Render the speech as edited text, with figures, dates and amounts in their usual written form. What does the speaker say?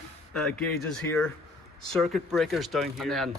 gauges here, circuit breakers down here, and then